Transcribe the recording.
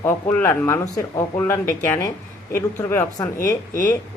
অকল্যাণ, মানুষের অকল্যাণ ডেকে আনে? এর উত্তর হবে অপশান এ, এ।